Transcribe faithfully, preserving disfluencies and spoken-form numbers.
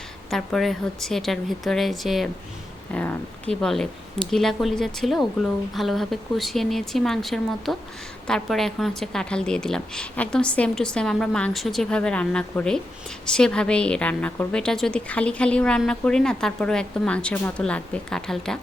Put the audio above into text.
তারপরে হচ্ছে এটার ভিতরে যে কি বলে গিলা কলিজা ছিল, ওগুলো ভালোভাবে কষিয়ে নিয়েছি মাংসের মতো। তারপরে এখন হচ্ছে কাঁঠাল দিয়ে দিলাম। একদম same to same আমরা মাংস যেভাবে রান্না করি সেভাবেই রান্না করবো। এটা যদি খালি খালিও রান্না করি না, তারপরেও একদম মাংসের মতো লাগবে কাঁঠালটা।